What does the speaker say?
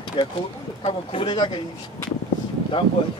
いや、多分これだけ暖房。